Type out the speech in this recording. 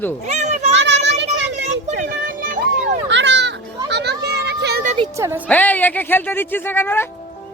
তো। আর আমাকে খেলতে দিচ্ছে না। আর আমাকে এরা খেলতে দিচ্ছে না। এই, একে খেলতে দিচ্ছিস না কেন রে?